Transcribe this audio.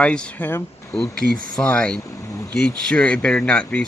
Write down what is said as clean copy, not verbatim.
Him? Okay, fine. Make sure it better not be.